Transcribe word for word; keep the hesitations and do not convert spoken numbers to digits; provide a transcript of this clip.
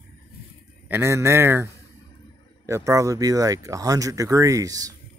And in there, it'll probably be like a hundred degrees.